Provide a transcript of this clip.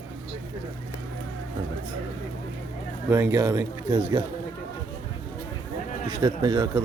Evet. Rengarenk bir tezgah. İşletmeci arkadaş.